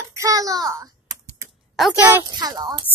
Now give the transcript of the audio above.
Color. Okay. Color.